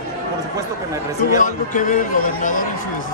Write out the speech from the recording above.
Por supuesto que me recibieron. ¿Tuvo algo que ver el gobernador en su decisión?